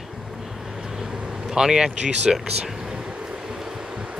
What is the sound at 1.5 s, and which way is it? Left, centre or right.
Speech, right.